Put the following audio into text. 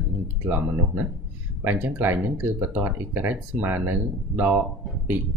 ច្រឡំមនុស្សណា។ បាទអញ្ចឹងកន្លែងហ្នឹងគឺបន្ទាត់ y ស្មើនឹងដក 2